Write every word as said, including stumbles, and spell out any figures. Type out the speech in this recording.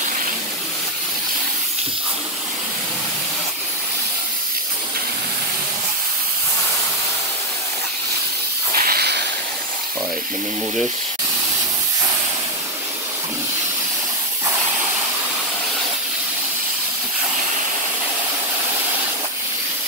All right, let me move this.